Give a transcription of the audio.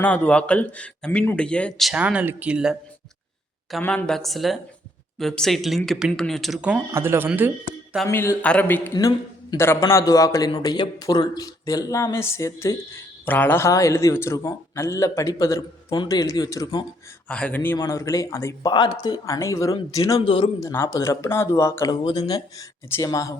துவாக்கள் நம்மினுடைய சேனலுக்கு இல்லை கமெண்ட் பாக்ஸில் வெப்சைட் லிங்க்கு பின் பண்ணி வச்சுருக்கோம். அதில் வந்து தமிழ், அரபிக், இன்னும் இந்த ரப்பனா துவாக்களினுடைய பொருள் இது எல்லாமே சேர்த்து ஒரு அழகாக எழுதி வச்சுருக்கோம். நல்ல படிப்பதற்கு போன்று எழுதி வச்சுருக்கோம். ஆக கண்ணியமானவர்களே, அதை பார்த்து அனைவரும் தினந்தோறும் இந்த 40 ரப்பனா துவாக்களை ஓதுங்க. நிச்சயமாக.